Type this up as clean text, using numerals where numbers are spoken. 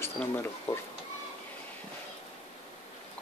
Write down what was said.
Este número, por.